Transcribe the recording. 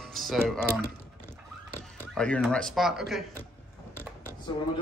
So, all right, you're in the right spot. Okay. So what I'm gonna do